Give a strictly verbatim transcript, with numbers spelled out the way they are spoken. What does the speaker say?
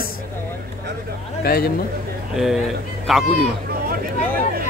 काय जन्म? काकू दिवा.